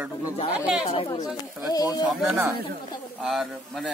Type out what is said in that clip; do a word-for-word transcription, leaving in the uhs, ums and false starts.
সামনে না আর মানে।